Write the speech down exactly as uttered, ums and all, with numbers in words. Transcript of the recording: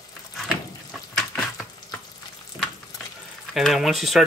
And then once you start